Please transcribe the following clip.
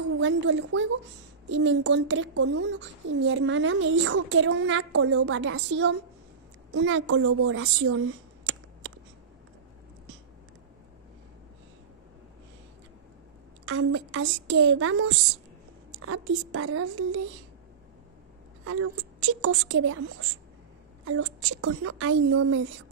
Jugando el juego y me encontré con uno y mi hermana me dijo que era una colaboración. Una colaboración. Así que vamos a dispararle a los chicos que veamos. A los chicos, no. Ay, no me dejo.